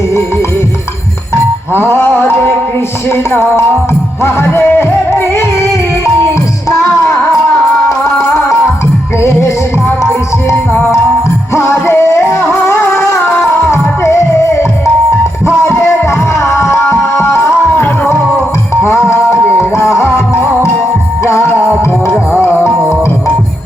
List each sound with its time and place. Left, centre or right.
1.7 s music: left
6.7 s music: left
11.5 s music: left
18.9 s music: left
22.8 s music: right